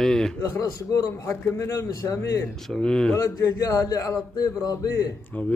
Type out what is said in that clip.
الأخرى الصقور محكم من المسامير. ولد جهجاه اللي على الطيب رابية.